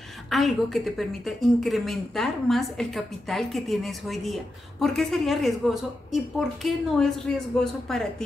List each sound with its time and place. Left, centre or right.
0.3 s speech: centre